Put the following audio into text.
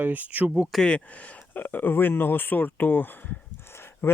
Чубуки винного сорту.